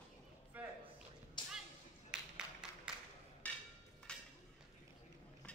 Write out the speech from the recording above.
Fence.